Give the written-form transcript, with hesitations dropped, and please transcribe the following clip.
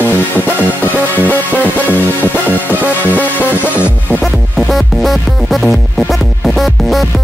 (no speech)